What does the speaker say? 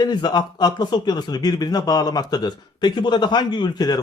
Karadeniz'le Atlas Okyanusu'nu birbirine bağlamaktadır. Peki burada hangi ülkeler